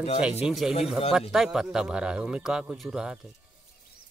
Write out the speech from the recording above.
चैली चैली पत्ता ही पत्ता भरा है, उनमें का कुछ रहा है।